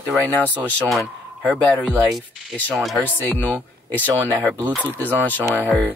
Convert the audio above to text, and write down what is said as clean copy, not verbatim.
Right now, so it's showing her battery life, it's showing her signal, it's showing that her Bluetooth is on, showing her.